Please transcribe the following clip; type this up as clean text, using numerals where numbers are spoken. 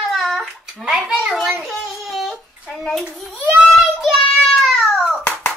I found one. And.